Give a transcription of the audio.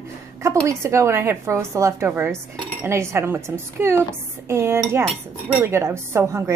A couple weeks ago when I had froze the leftovers, and I just had them with some scoops, and yes, it's really good. I was so hungry.